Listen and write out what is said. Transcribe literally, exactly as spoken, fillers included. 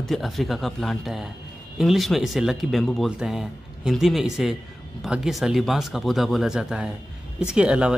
मध्य Africa का plant है। English में इसे लकी बेम्बू बोलते हैं, हिंदी में इसे भाग्यशाली बांस का पौधा बोला जाता है। इसके अलावा।